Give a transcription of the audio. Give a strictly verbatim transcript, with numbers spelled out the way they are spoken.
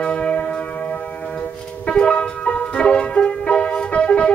(no speech)